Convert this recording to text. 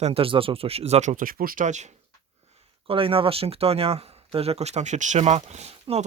Ten też zaczął coś puszczać. Kolejna Waszyngtonia też jakoś tam się trzyma. No.